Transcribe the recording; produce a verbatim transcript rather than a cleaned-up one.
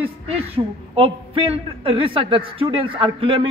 This issue of field research that students are claiming.